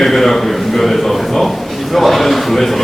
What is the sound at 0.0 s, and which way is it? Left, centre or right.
A man's voice, centre.